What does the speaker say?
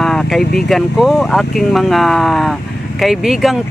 Kaibigan ko, aking mga kaibigang.